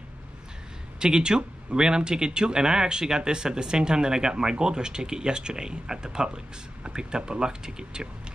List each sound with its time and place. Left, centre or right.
0.9 s speech: centre